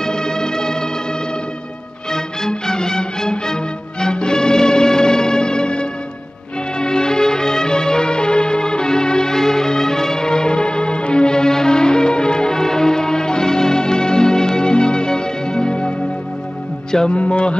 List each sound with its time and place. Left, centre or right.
0.0 s music: centre
2.0 s music: centre
17.1 s music: left